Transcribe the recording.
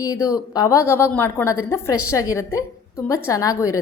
ಇದು ಅವಾಗವಾಗ ಮಾಡ್ಕೊಳೋದ್ರಿಂದ ಫ್ರೆಶ್ ಆಗಿರುತ್ತೆ, ತುಂಬ ಚೆನ್ನಾಗೂ ಇರುತ್ತೆ.